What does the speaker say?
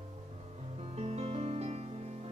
(no speech)